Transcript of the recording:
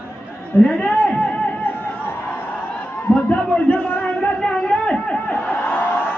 Ready? બધા બોલશે મારા અંગત ને અંગત.